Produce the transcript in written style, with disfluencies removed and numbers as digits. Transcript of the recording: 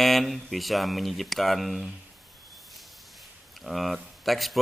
Bisa menyisipkan text.